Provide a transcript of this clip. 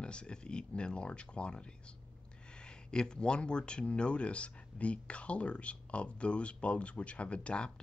If eaten in large quantities. If one were to notice the colors of those bugs which have adapted